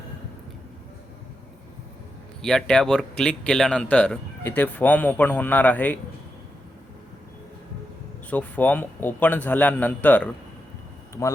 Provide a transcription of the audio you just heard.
या टॅबवर क्लिक केल्यानंतर इथे फॉर्म ओपन होणार आहे. So form open झाल्यानंतर तुम्हाला